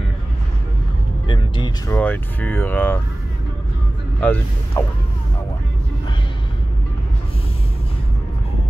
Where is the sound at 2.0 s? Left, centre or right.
Centre.